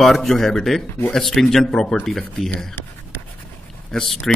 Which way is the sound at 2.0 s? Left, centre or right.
Centre.